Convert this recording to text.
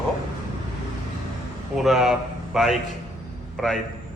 পুরা বাইক প্রায়।